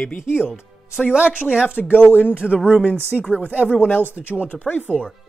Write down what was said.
be healed. So you actually have to go into the room in secret with everyone else that you want to pray for.